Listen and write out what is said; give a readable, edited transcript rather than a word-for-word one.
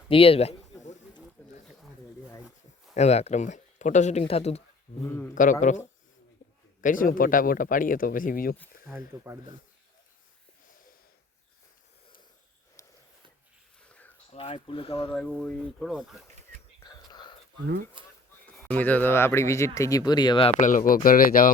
દિવ્યેશભાઈ, હવે અક્રમભાઈ, photo shooting થતું હતું. કરો કરો, કરીશું ફોટા બોટા પાડીએ તો પછી બીજું. હાલ તો પાડ દઉં. આ ફૂલકાવાળો આવ્યો એ થોડો હતો. મિત્રો, તો હવે આપણી વિઝિટ થઈ ગઈ પૂરી. હવે આપણે લોકો ઘરે જવા.